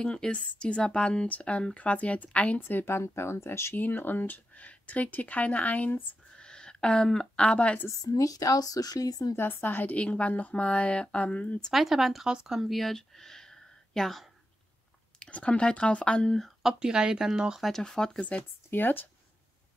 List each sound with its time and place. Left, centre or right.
0.0 s speech: centre
2.7 s speech: left
3.7 s speech: left
6.3 s a sound: centre
9.4 s speech: left
9.9 s speech: left
11.7 s speech: centre
15.2 s speech: left
16.6 s speech: centre
17.6 s speech: centre
18.7 s speech: left